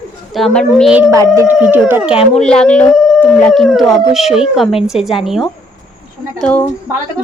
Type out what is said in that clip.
তো আমার মেয়ের বার্থডে ভিডিওটা কেমন লাগলো তোমরা কিন্তু অবশ্যই কমেন্টসে জানিও। তো।